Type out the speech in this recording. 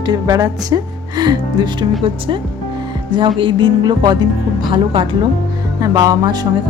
বেড়াচ্ছে, দুষ্টুমি করছে। যাই হোক, এই দিনগুলো কদিন খুব ভালো কাটলো। হ্যাঁ, বাবা মার সঙ্গে।